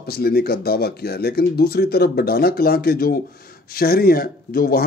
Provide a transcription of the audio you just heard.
वापस लेने का दावा किया है। लेकिन दूसरी तरफ बडाना कलां के जो शहरी हैं, जो वहाँ